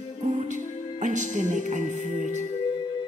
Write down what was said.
gut und stimmig anfühlt.